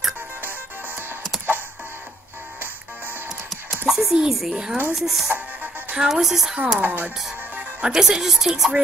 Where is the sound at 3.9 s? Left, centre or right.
Centre.